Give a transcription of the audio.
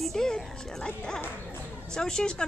She did. She liked that. So she's going.